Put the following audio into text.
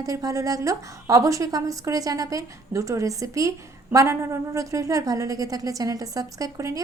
ভালো লাগলো অবশ্যই কমেন্টস করে জানাবেন। দুটো রেসিপি বানানোর অনুরোধ রইল। আর ভালো লেগে থাকলে চ্যানেলটা সাবস্ক্রাইব করে নিয়ে।